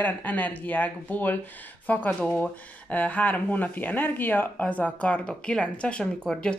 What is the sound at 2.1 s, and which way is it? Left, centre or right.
Speech, left.